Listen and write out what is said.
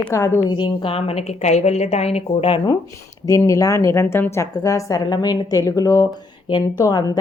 కాదు, ఇది ఇంకా మనకి కైవల్యదాయిని కూడాను. దీన్ని ఇలా నిరంతరం చక్కగా సరళమైన తెలుగులో ఎంతో.